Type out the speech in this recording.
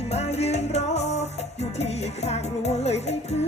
มายืนรอ อยู่ที่ข้างรั้วเลยให้เพื่